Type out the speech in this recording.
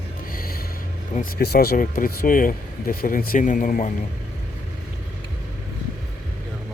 В принципі, сажевик працює, диференційно нормально.